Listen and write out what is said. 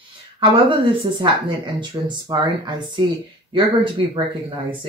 However this is happening and transpiring, I see you're going to be recognizing.